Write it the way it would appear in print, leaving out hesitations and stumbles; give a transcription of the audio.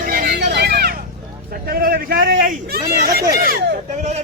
சட்டவிரோத விகாரையை உடனே அகற்று. சட்டவிரோத.